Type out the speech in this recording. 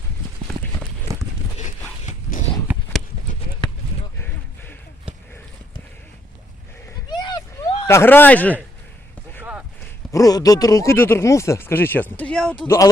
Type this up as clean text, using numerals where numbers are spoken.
Та грай же! До руку доторкнувся, скажи чесно. Так я отут. Але